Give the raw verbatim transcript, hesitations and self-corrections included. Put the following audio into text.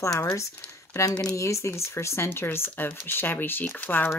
Flowers, but I'm gonna use these for centers of shabby chic flowers.